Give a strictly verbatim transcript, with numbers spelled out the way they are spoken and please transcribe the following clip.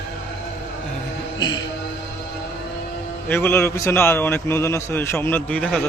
এগুলোর পিছনে আর অনেক নৌযান আছে। সম্রাট দুই দেখা যাচ্ছে।